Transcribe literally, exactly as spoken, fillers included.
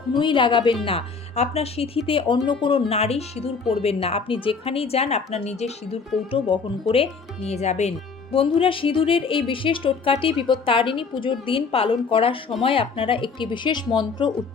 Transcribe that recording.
কখনোই লাগাবেন না। আপনার সিঁথিতে অন্য কোনো নারী সিঁদুর পরবেন না। আপনি যেখানেই যান আপনার নিজের সিঁদুর কৌটো বহন করে নিয়ে যাবেন। বন্ধুরা, সিঁদুরের এই বিশেষ টোটকাটি বিপত্তারিণী পুজোর দিন পালন করার সময় আপনারা একটি বিশেষ মন্ত্র।